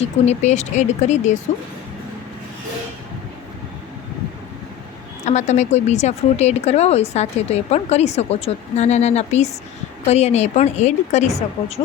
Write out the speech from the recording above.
ચીકુની paste add કરી દઈશું. આમાં તમે કોઈ બીજા ફ્રૂટ એડ કરવા હોય સાથે તો એ પણ કરી શકો છો. નાના નાના પીસ કરી અને એ પણ એડ કરી શકો છો.